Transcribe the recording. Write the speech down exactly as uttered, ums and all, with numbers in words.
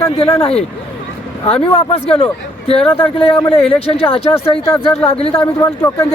दिलं नाही. आम्ही वापस गेलो. तेरा तारखेला यामध्ये इलेक्शनची आचारसंहिता जर लागली तर आम्ही तुम्हाला टोकन.